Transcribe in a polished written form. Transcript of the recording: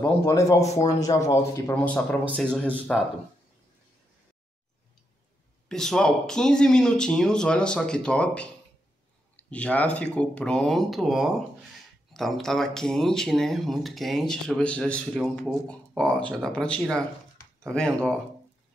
Bom, vou levar ao forno e já volto aqui para mostrar para vocês o resultado. Pessoal, 15 minutinhos, olha só que top. Já ficou pronto, ó. Tava quente, né? Muito quente. Deixa eu ver se já esfriou um pouco. Ó, já dá pra tirar. Tá vendo, ó?